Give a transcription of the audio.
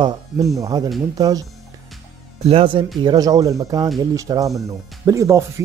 منه هذا المنتج لازم يرجعه للمكان يلي اشتراه منه. بالإضافة في.